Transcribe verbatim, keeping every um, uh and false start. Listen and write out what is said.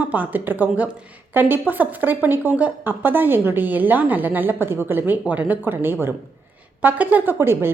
பார்த்துட்ருக்கவங்க கண்டிப்பாக சப்ஸ்கிரைப் பண்ணிக்கோங்க. அப்போ தான் எங்களுடைய எல்லா நல்ல நல்ல பதிவுகளுமே உடனுக்குடனே வரும். பக்கத்தில் இருக்கக்கூடிய பெல்.